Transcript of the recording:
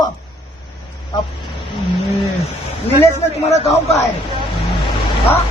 आप नीलेश में तुम्हारा गांव कहाँ है? हाँ?